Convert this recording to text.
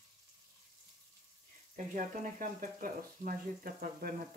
Takže já to nechám takhle osmažit a pak budeme.